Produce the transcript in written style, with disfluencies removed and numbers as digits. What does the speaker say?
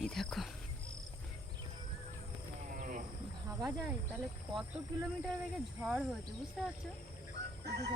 এই দেখো, ভাবা যায় তাহলে কত কিলোমিটার বেগে ঝড় হয়েছে, বুঝতে পারছো?